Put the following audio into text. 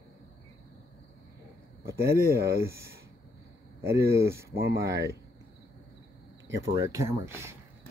What that is one of my infrared cameras.